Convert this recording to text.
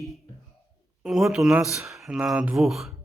От у нас на двох.